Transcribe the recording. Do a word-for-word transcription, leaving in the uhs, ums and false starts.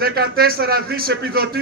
δεκατέσσερα δις επιδοτήσεις.